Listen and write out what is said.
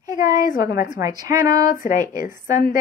Hey guys, welcome back to my channel. Today is Sunday.